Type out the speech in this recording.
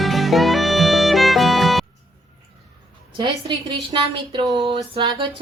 જય શ્રી કૃષ્ણ મિત્રો, સ્વાગત છે.